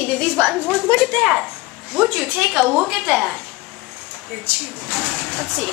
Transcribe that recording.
Did these buttons work? Look at that! Would you take a look at that? Let's see.